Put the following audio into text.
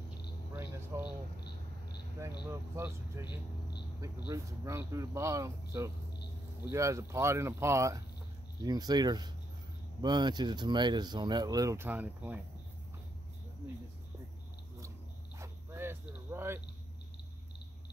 Bring this whole thing a little closer to you. I think the roots have grown through the bottom. So we got a pot in a pot. As you can see, there's bunches of tomatoes on that little tiny plant. Let me just pick fast to the right.